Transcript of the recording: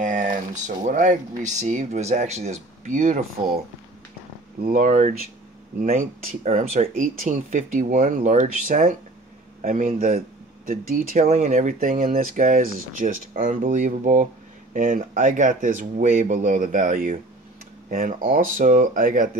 And so what I received was actually this beautiful large 1851 large cent. I mean, the detailing and everything in this, guys, is just unbelievable. And I got this way below the value. And also, I got